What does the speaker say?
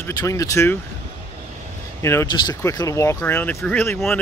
Between the two, you know, just a quick little walk around. If you really want